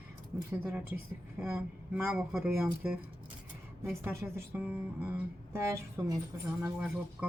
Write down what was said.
Myślę, to raczej z tych mało chorujących. Najstarsza zresztą też w sumie, tylko że ona była żłobkowa.